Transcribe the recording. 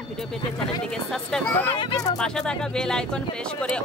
Video পেতে চ্যানেলটিকে subscribe করে পাশে থাকা bell icon press করে।